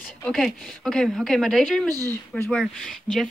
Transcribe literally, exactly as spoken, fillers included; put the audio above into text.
Okay, okay, okay. My daydream is, is where Jeff.